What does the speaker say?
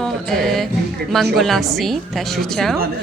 Mango lassi też chciał.